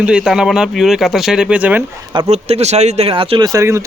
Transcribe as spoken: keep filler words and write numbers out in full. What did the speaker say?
কিন্তু এই তানাবানা পিওরের কাতান শাড়িটা পেয়ে যাবেন। আর প্রত্যেকটা শাড়ি দেখেন, আঁচলের শাড়ি কিন্তু।